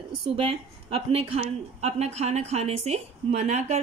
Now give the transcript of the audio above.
सुबह अपना खाना खाने से मना कर।